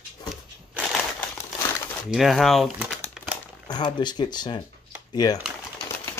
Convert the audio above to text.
You know how'd this get sent? Yeah.